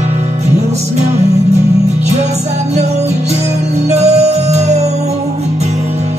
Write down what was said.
This melody, 'cause I know you know.